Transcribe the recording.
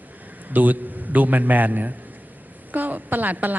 ดูแมนแมนเนี่ย ก็ประหลาดประหลาด